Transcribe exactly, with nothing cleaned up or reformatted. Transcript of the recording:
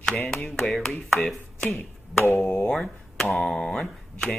January fifteenth. Born on January.